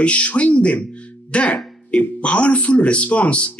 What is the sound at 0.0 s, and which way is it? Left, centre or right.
Speech, left.